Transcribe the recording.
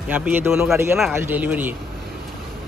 यहाँ पे ये दोनों गाड़ी का ना आज डिलीवरी है।